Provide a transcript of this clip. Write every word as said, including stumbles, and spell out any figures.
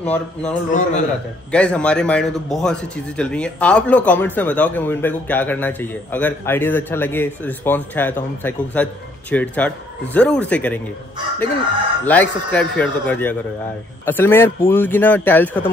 Normal road पर नजर आता है। गाइस हमारे माइंड में तो बहुत सी चीजें चल रही हैं, आप लोग कमेंट्स में बताओ कि मुबीन भाई को क्या करना चाहिए। अगर आइडियाज अच्छा लगे, रिस्पॉन्स अच्छा है तो हम साइको के साथ छेड़छाड़ जरूर से करेंगे, लेकिन like subscribe share तो कर दिया करो यार। असल में यार पूल की ना टाइल्स खत्म।